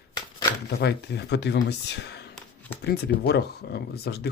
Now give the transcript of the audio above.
Так, давайте подивимось. В принципі, ворог завжди.